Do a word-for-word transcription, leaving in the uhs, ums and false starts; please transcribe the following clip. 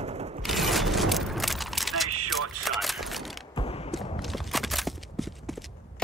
Nice shot, son.